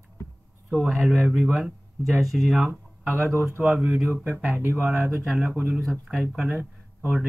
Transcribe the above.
So hello everyone, जय श्री राम। अगर दोस्तों आप वीडियो पे पहली बार आए तो चैनल को जरूर सब्सक्राइब करें और।